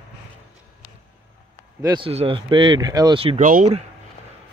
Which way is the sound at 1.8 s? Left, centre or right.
Centre.